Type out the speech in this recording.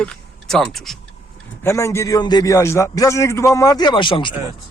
Tam tur. Hemen geliyorum debriyajla. Biraz önceki duman vardı ya, başlangıç duman. Evet.